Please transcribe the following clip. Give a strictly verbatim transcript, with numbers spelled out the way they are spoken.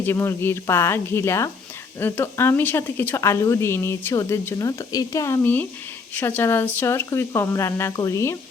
যে মুরগির পা ঘিলা, তো আমি সাথে কিছু আলুও দিয়ে নিয়েছি ওদের জন্য। তো এটা আমি সচরাচর খুবই কম রান্না করি।